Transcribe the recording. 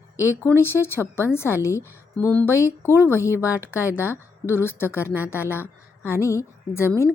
1956 साली मुंबई कुळ वहिवाट कायदा दुरुस्त करण्यात आला आणि जमीन.